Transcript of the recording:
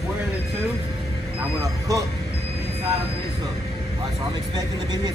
Square the two, and I'm going to hook inside of his hook. All right, so I'm expecting to be hit.